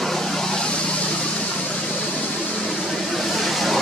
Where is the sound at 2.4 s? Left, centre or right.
Left.